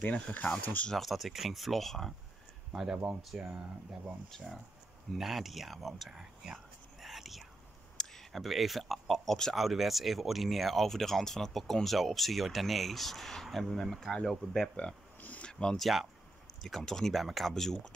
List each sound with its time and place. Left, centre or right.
0.0 s speech: left
0.9 s speech: centre
2.7 s speech: centre
5.1 s speech: centre
9.6 s speech: centre
14.8 s speech: left
16.6 s speech: centre